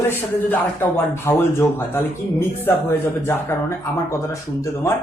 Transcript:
এর সাথে যদি আরেকটা ওয়ার্ড ভাওয়েল যোগ হয়, তাহলে কি মিক্স আপ হয়ে যাবে, যার কারণে আমার কথাটা শুনতে তোমার।